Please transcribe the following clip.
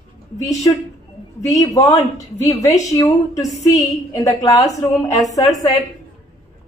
We wish you to see in the classroom, as sir said.